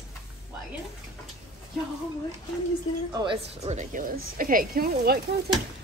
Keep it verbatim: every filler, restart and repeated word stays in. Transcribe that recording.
Wagon? Yo, what is there? Oh, it's ridiculous. Okay, can we, what can we take?